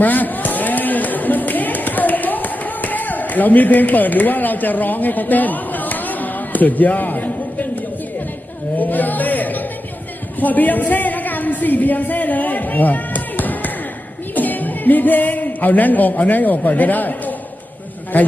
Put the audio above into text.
มา เรามีเพลงเปิดหรือว่าเราจะร้องให้เขาเต้น สุดยอด ขอบียองเซ่แล้วกันสี่บียองเซ่เลย อ่ะ มีเพลง เอาแน่นอกเอาแน่นอกก่อนก็ได้ ใคร